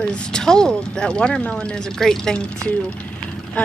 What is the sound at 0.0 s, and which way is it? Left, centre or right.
A woman's voice, centre.